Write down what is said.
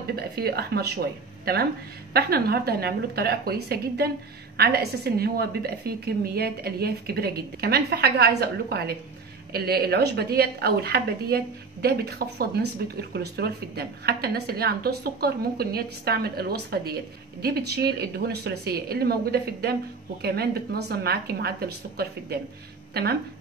بيبقى فيه أحمر شوية. تمام. فإحنا النهارده هنعمله بطريقة كويسة جدا على أساس ان هو بيبقى فيه كميات ألياف كبيرة جدا. كمان في حاجة عايزه أقول لكم عليها، العشبه ديت أو الحبة ديت ده بتخفض نسبه الكوليسترول في الدم، حتى الناس اللي عندها السكر ممكن ان هي تستعمل الوصفة ديت. دي بتشيل الدهون الثلاثية اللي موجودة في الدم، وكمان بتنظم معاكي معدل السكر في الدم. تمام.